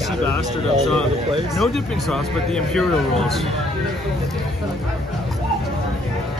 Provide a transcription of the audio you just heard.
Bastard up top. No dipping sauce, but the imperial rolls.